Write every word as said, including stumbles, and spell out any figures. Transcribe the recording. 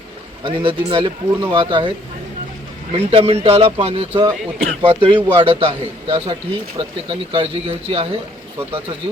आणि नदी नाले पूर्ण वाहत आहेत. मिनटा मिनटाला पाण्याचा उच- पातळी वाढत आहे. त्यासाठी प्रत्येकाने काळजी घ्यायची आहे, स्वतःचा जीव.